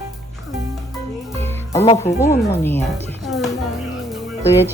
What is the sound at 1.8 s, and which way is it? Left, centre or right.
Speech, centre.